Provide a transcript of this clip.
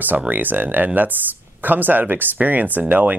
Some reason. And that's comes out of experience and knowing.